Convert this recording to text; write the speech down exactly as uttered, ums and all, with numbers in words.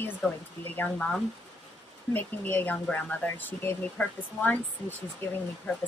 Is going to be a young mom, making me a young grandmother. She gave me purpose once, and she's giving me purpose.